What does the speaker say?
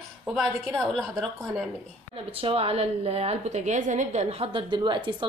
وبعد كده هقول لحضراتكم هنعمل إيه. أنا بتشوى على البوتاجاز. هنبدا نحضر دلوقتي.